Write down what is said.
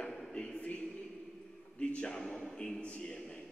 Dei figli, diciamo insieme.